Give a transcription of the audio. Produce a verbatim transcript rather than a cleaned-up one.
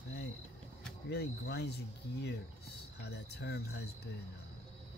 Right? It really grinds your gears how that term has been uh,